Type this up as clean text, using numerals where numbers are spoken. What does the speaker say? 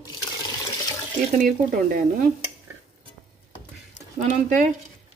ಈತ ನೀರು ಕೊಟ್ಟುಂಡೇನು ನಾನಂತೆ.